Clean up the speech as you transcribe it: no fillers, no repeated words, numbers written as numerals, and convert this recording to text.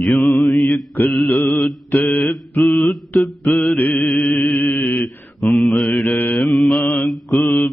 ज्यों इकलौते पूत परे उमड़े माँ को।